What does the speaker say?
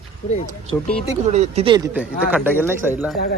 छोटी इथे की थोडी तिथे येईल, तिथे इथे खड्डा गेला ना एक साईडला.